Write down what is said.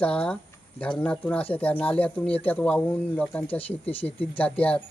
धरणातून अशा त्या नाल्यातून येत्यात वाहून लोकांच्या शेतीत जात्यात.